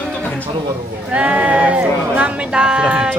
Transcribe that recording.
바로바로. 네, 감사합니다.